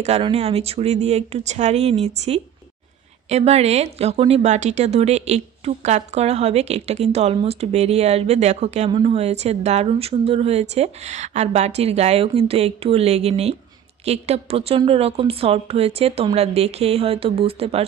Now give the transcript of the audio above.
কারণে আমি ছুরি দিয়ে একটু ছাড়িয়ে নিচ্ছি। এবারে যখনই বাটিটা ধরে একটু কাত করা হবে, কেকটা কিন্তু অলমোস্ট বেরিয়ে আসবে। দেখো কেমন হয়েছে, দারুণ সুন্দর হয়েছে। আর বাটির গায়েও কিন্তু একটুও লেগে নেই। কেকটা প্রচণ্ড রকম সফট হয়েছে, তোমরা দেখেই হয়তো বুঝতে পারছো।